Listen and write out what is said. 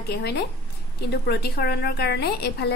হয়নে? কিন্তু প্ৰতিসৰণৰ কাৰণে এইফালে।